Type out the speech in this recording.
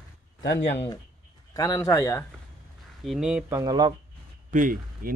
Dan yang kanan saya ini pengelok B.